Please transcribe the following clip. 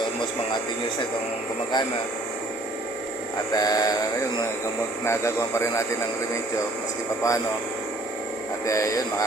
Almost mga 10 years na itong gumagana. At ayun, nagagawa pa rin natin ng remedyo maski pa paano. At yun,